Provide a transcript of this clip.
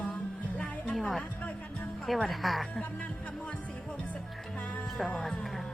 มีฮอดเทวดา กำนันคำมรศรีพงศ์ สอนค่ะ